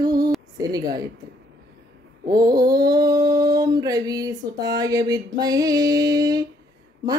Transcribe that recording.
శని గాయత్రి. ఓం రవి సుతాయ విద్మహే.